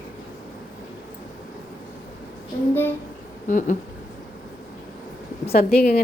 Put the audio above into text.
എന്തേ? സദ്യയൊക്കെ എങ്ങനെ?